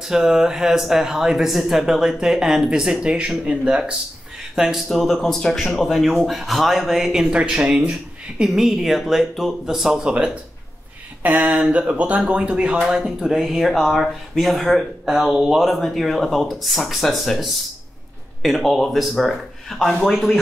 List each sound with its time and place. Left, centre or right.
0.0 s speech: centre
7.3 s speech: centre